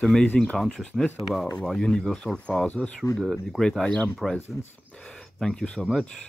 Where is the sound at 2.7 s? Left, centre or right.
Left.